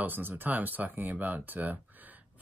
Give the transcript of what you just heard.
Thousands of times talking about.